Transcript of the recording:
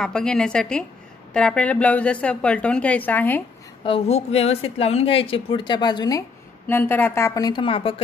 मापं घेण्यासाठी तर आपल्याला ब्लाऊज असं पलटवून घ्यायचं आहे, हुक व्यवस्थित लावून घ्यायची पुढच्या बाजूने. नंतर आता आपण इथं मापं.